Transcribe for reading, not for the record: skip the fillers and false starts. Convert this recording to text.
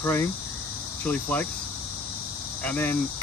Cream, chili flakes, and then